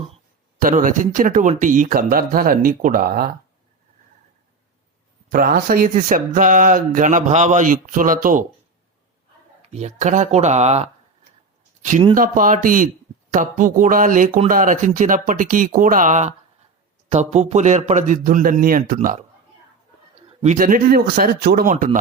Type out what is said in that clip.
తను రచించినటువంటి ఈ కందార్థాలన్నీ కూడా ప్రాసయతి శబ్ద గణభావ యుక్తులతో ఎక్కడా కూడా చిన్నపాటి తప్పు కూడా లేకుండా రచించినప్పటికీ కూడా తప్పులు ఏర్పడదిద్దుండని అంటున్నారు. వీటన్నిటిని ఒకసారి చూడమంటున్నారు.